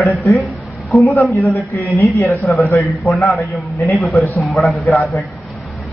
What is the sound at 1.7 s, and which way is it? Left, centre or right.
Speech, left.